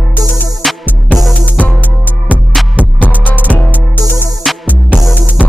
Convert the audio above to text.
(no speech)